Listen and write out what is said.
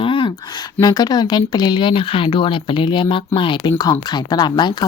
ากนางก็เดินเล่นไปเรื่อยๆนะคะ ดูอะไรไปเรื่อยๆมากมาย เป็นของขายตลาดบ้านเขา